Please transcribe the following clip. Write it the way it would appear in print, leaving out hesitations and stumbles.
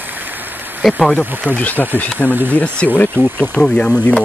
E poi dopo che ho aggiustato il sistema di direzione tutto, proviamo di nuovo.